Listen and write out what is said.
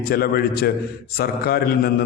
ചെലവഴിച്ച് സർക്കാരിൽ നിന്ന്.